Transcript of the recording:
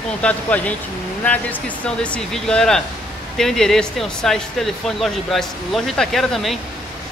Contato com a gente na descrição desse vídeo, galera. Tem o endereço, tem o site, telefone, loja do Brás, loja de Itaquera também.